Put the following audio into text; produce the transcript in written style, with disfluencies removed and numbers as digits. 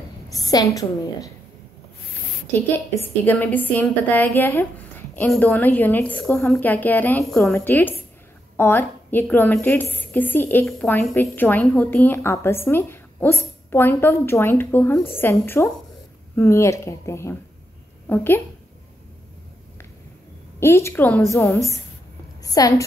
Centromere. ठीक है, इस फिगर में भी सेम बताया गया है। इन दोनों यूनिट्स को हम क्या कह रहे हैं, क्रोमेटिड्स, और ये क्रोमेटिड्स किसी एक पॉइंट पे ज्वाइन होती हैं आपस में, उस point of joint को हम सेंट्रोमियर कहते हैं। Okay, each chromosomes.